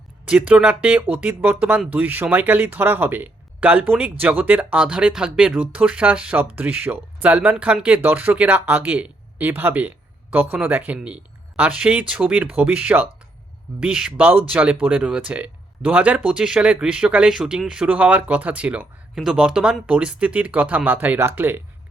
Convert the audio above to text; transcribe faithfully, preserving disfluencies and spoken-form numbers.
চিত্রনাট্যে অতীত বর্তমান দুই সময়কালই ধরা হবে। কাল্পনিক জগতের আধারে থাকবে রুদ্ধশ্বাস সব দৃশ্য। সালমান খানকে দর্শকেরা আগে এভাবে কখনো দেখেননি, আর সেই ছবির ভবিষ্যৎ বিষ বাউ জলে পড়ে রয়েছে। দু হাজার পঁচিশ সালের গ্রীষ্মকালে শুটিং শুরু হওয়ার কথা ছিল, কিন্তু বর্তমান পরিস্থিতির কথা মাথায় রাখলে।